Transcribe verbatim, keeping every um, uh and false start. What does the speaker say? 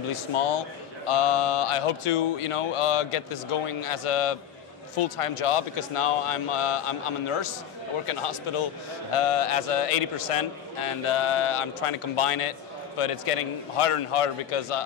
Small. Uh, I hope to, you know, uh, get this going as a full-time job because now I'm, uh, I'm, I'm a nurse. I work in a hospital uh, as a eighty percent, and uh, I'm trying to combine it, but it's getting harder and harder because I,